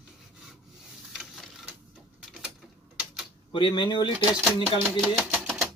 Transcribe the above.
और ये manually touch screen निकालने के लिए।